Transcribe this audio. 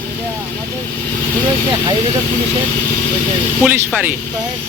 এটা আমাদের শুরু হয়েছে হাই রোডের পুলিশের ওই যে পুলিশ ফাঁড়ি।